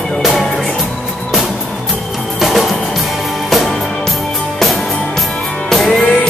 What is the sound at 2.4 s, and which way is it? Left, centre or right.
Music, centre.